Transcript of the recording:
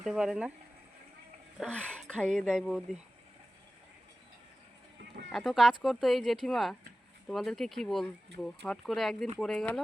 পারে না, খাইয়ে দেয় বৌদি। এত কাজ করতো এই জেঠিমা, তোমাদেরকে কি বলবো, হট করে একদিন পড়ে গেল।